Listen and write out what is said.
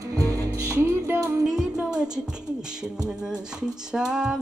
She don't need no education when the streets are.